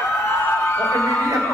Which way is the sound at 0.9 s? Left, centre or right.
Left.